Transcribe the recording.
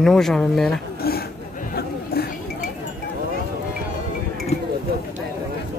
Hnub zog me me na.